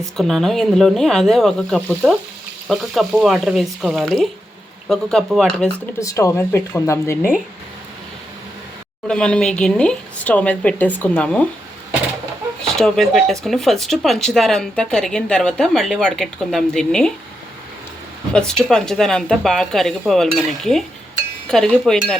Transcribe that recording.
వేసుకున్నాను. ఇందులోని అదే ఒక కప్పుతో ఒక కప్పు వాటర్ వేసుకోవాలి. ఒక కప్పు వాటర్ వేసుకుని ఇప్పుడు స్టవ్ మీద పెట్టుకుందాం దీన్ని. ఇప్పుడు మనం ఈ గిన్నె స్టవ్ మీద పెట్టేసుకుందాము. స్టవ్ మీద పెట్టేసుకుని ఫస్ట్ పంచదార అంతా కరిగిన తర్వాత మళ్ళీ వడకెట్టుకుందాం దీన్ని. ఫస్ట్ పంచదార అంతా బాగా కరిగిపోవాలి మనకి. కరిగిపోయిన.